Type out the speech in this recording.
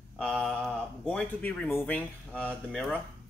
I'm going to be removing the mirror.